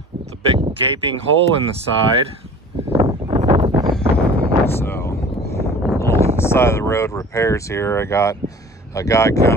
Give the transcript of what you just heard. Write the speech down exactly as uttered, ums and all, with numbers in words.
The big gaping hole in the side. So, little side of the road repairs here. I got a guy coming.